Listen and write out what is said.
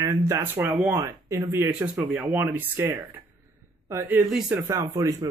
And that's what I want in a VHS movie. I want to be scared. At least in a found footage movie.